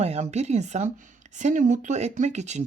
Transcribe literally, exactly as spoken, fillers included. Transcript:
Bir insan seni mutlu etmek için.